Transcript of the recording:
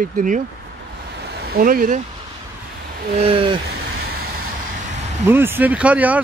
Bekleniyor. Ona göre bunun üstüne bir kar yağar.